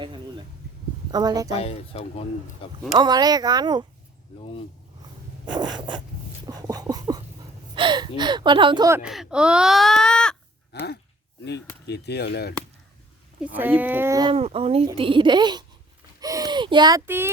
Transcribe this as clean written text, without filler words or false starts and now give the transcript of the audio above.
ทางนู้นเลย เอามาแลกกัน ไปสองคนกับ เอามาแลกกัน ลุงนี่ มาทำโทษ เออ ฮะนี่กี่เที่ยวแล้ว พี่แซมเอานี่ตีเด้อย่าตี